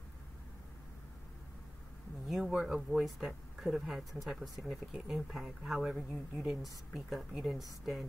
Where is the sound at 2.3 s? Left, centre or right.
Centre.